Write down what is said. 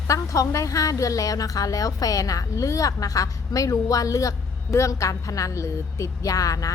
ตั้งท้องได้ 5 เดือนแล้วนะคะ แล้วแฟนอะเลือกนะคะ ไม่รู้ว่าเลือกเรื่องการพนันหรือติดยานะ